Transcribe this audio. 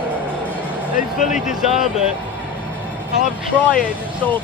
They fully deserve it. I'm crying, it's all.